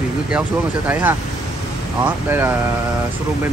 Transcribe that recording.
Thì cứ kéo xuống là sẽ thấy ha. Đó, đây là showroom bên.